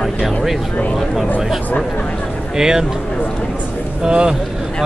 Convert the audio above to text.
My gallery as well as my wife's work. And